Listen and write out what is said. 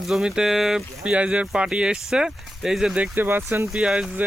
জমিতে পেঁয়াজের পাটি এসছে। এই যে দেখতে পাচ্ছেন পেঁয়াজ।